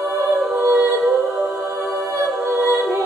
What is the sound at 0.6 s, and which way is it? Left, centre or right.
A capella, right.